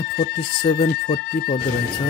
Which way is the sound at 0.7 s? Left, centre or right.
Left.